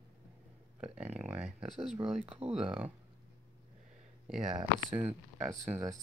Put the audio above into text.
But anyway, this is really cool though. Yeah, as soon as I